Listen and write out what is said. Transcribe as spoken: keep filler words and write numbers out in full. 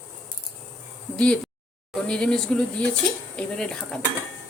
দিয়ে নিরামিষগুলো দিয়েছি, এবারে ঢাকা দেবো।